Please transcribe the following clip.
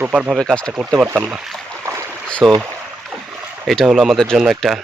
প্রপারভাবে কাজটা করতে পারতাম না। সো এটা হলো আমাদের জন্য একটা